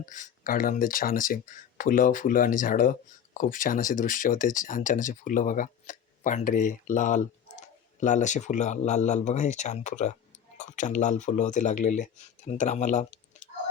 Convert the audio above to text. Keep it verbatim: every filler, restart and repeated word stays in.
गार्डनमध्ये छान असे फुलं फुलं आणि झाडं, खूप छान असे दृश्य होते. छान छान असे फुलं बघा, पांढरे, लाल लाल असे फुलं, लाल लाल बघा, हे छान फुलं, खूप छान लाल फुलं होते लागलेले. त्यानंतर आम्हाला.